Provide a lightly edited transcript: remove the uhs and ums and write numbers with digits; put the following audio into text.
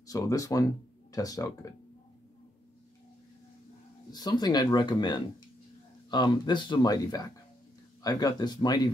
So this one tests out good. Something I'd recommend. This is a Mityvac. I've got this Mighty